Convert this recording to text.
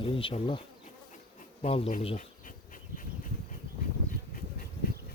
İnşallah bal da olacak.